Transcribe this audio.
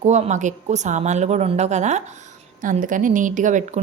మాకు ఎక్కువ సామాన్లు కూడా ఉండవు కదా, అందుకని నీట్గా.